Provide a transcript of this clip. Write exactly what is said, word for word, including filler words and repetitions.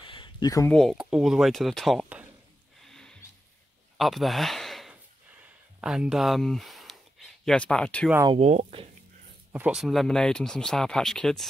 You can walk all the way to the top up there, and um, yeah, it's about a two hour walk. I've got some lemonade and some Sour Patch Kids.